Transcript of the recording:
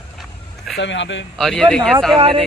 सब यहाँ पे। और ये देखिए सामने।